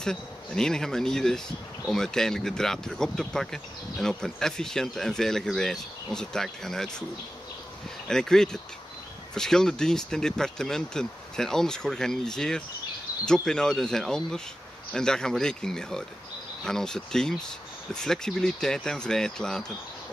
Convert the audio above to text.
En enige manier is om uiteindelijk de draad terug op te pakken en op een efficiënte en veilige wijze onze taak te gaan uitvoeren. En ik weet het, verschillende diensten en departementen zijn anders georganiseerd, jobinhouden zijn anders en daar gaan we rekening mee houden. We gaan onze teams de flexibiliteit en vrijheid laten.